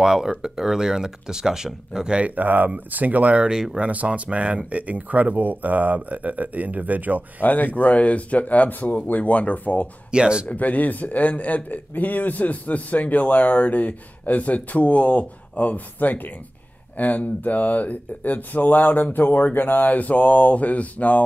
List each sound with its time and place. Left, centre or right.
0.0 s speech: centre
2.3 s speech: right
3.4 s speech: centre
3.7 s speech: right
7.4 s a man's voice: left
10.1 s speech: right
10.5 s a man's voice: left